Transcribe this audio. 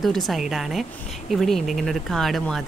ഇതൊരു സൈഡാണ്. ഇവിടെയുണ്ട് ഇങ്ങനെ ഒരു കാട് മാതിരി.